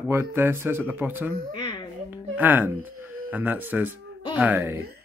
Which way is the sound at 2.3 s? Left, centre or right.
Right.